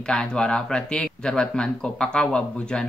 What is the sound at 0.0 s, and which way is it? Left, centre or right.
Speech, centre.